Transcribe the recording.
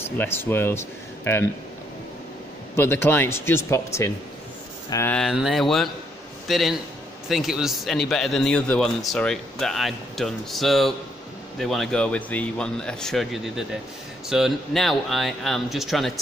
Less swirls. But the clients just popped in and they didn't think it was any better than the other one, sorry, that I'd done. So they want to go with the one that I showed you the other day. So now I am just trying to